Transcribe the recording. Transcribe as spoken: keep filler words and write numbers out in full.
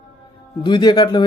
দুই দিয়ে কাটলে।